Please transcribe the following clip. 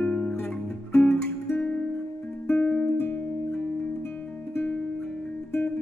(no speech)